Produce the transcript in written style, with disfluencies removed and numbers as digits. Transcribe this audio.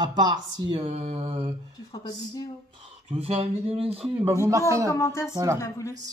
À part si... Tu feras pas de vidéo. Tu veux faire une vidéo là-dessus? Bah, vous marquerez en commentaire si vous la voulez.